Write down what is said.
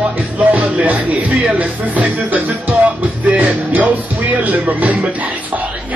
It's lawless, fearless, sensations that you thought was dead. No squealing, remember that it's all in your